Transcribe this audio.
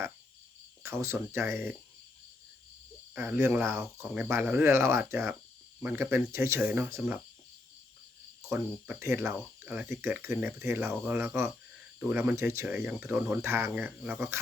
เขาสนใจ เรื่องราวของในบ้านเราหรือเราอาจจะมันก็เป็นเฉยๆเนาะสำหรับ คนประเทศเราอะไรที่เกิดขึ้นในประเทศเราก็แล้วก็ดูแล้วมันเฉยๆอย่างถนนหนทางเนี่ยเราก็